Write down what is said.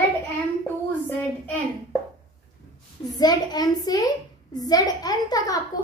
M to Zn, Zm से Zn तक आपको।